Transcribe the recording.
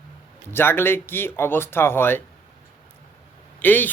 জাগলে কি অবস্থা হয়, এই।